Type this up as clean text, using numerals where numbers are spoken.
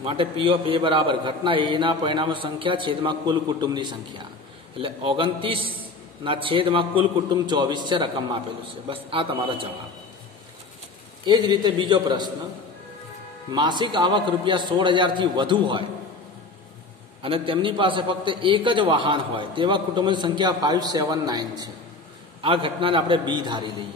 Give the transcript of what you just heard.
માટે પી ઓફ એ બરાબર ઘટના એના પરિણામો સંખ્યા છેદમાં કુલ કુટુંબની સંખ્યા, એટલે 29ના છેદમાં કુલ કુટુંબ 24 છે, રકમમાં આપેલું છે. બસ, આ તમારો જવાબ. એ જ રીતે બીજો પ્રશ્ન, માસિક આવક રૂપિયા 16,000થી વધુ હોય અને તેમની પાસે ફક્ત એક જ વાહન હોય તેવા કુટુંબની સંખ્યા 579 છે. આ ઘટનાને આપણે બી ધારી લઈએ.